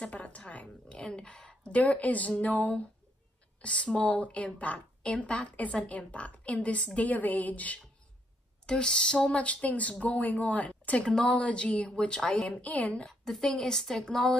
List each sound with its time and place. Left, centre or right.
0.0 s a woman's voice: left
1.0 s speech: centre
1.7 s a woman's voice: left
3.6 s a woman's voice: left
7.0 s speech: left
8.6 s a woman's voice: left
12.4 s a woman's voice: left
13.3 s a woman's voice: centre